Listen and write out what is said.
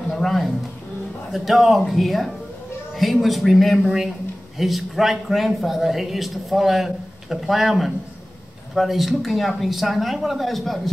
In the rain. The dog here, he was remembering his great-grandfather who used to follow the ploughman. But he's looking up and he's saying, hey, what are those buggers?